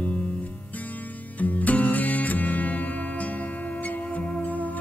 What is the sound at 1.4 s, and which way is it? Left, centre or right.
Music, left.